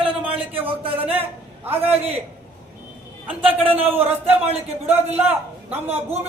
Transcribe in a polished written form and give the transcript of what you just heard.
ಮಾಡಲಿಕ್ಕೆ ಹೋಗ್ತಾ ಇದ್ದಾನೆ. ಹಾಗಾಗಿ ಅಂತ ಕಡೆ ನಾವು ರಸ್ತೆ ಮಾಡಲಿಕ್ಕೆ ಬಿಡೋದಿಲ್ಲ. ನಮ್ಮ ಭೂಮಿ.